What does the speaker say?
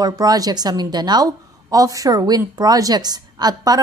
Project sa Mindanao, offshore wind projects at para